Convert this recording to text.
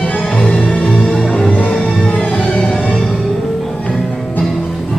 (no speech)